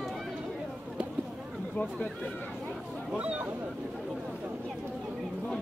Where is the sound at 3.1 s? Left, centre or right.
Right.